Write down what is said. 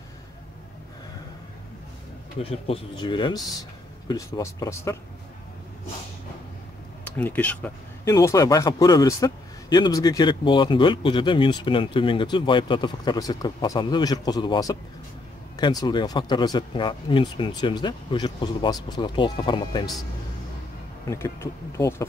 Өшіріп қосуды жібереміз. Плюсті басып тұрасыздар. Мінекей, шықты. Енді осылай байқап көре бересіздер. Енді бізге керек болатын бөлік бұл жерде минуспенен төменге түсіп, wipe data factory reset басамыз да, өшіріп қосуды басып, cancel деген factory reset-тің минуспен түсеміз де, өшіріп қосуды басып, осылай толықтай форматтаймыз. Мінекей, толықтай.